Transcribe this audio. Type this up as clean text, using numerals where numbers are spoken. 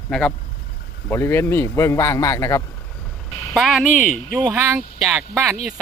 นะครับ บริเวณนี้เวิ้งว่างมากนะครับ ป่านี่อยู่ห่างจากบ้านอีส